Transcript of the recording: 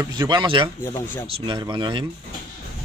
Hidupkan Mas ya. Ya Bang, siap. Bismillahirrahmanirrahim.